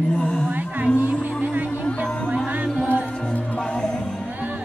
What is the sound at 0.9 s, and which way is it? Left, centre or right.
Music, right.